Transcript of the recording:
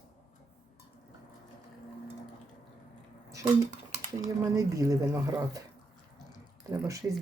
Ще є в мене білий виноград. Треба ще.